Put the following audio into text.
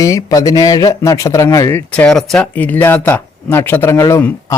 17 നക്ഷത്രങ്ങൾ ചേർച്ച ഇല്ലാത്ത നക്ഷത്രങ്ങളും.